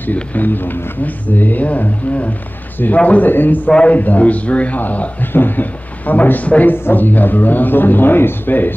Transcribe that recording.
See the pins on there. I see, yeah. See, How was it inside that? It was very hot. How much space did you have around you? Plenty of space.